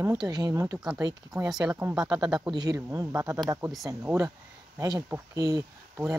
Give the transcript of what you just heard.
Muita gente, muito canto aí que conhece ela como batata da cor de jerimum, batata da cor de cenoura, né, gente? Porque por ela